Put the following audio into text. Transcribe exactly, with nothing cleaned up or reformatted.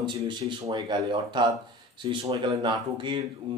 ছিল সেই সময়কালে, অর্থাৎ সেই সময়কালে নাটকের।